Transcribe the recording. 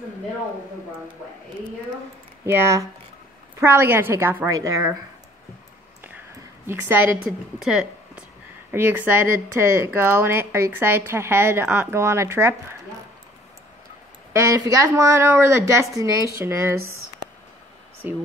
The middle of the runway. Yeah. Probably gonna take off right there. You excited to are you excited to go on it? Are you excited to go on a trip? Yep. And if you guys want to know where the destination is, see.